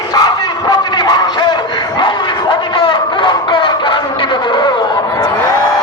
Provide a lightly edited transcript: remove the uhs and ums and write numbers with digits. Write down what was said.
জাতির প্রতিটি মানুষের মৌলিক অধিকার পূরণ করার গ্যারান্টি দেব।